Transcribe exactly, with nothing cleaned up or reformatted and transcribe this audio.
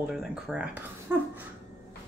Older than crap.